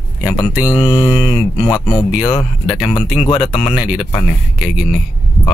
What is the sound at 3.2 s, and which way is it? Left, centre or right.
Speech, left.